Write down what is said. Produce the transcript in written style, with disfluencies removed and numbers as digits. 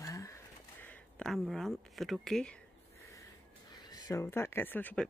The amaranth, the Dougie. So that gets a little bit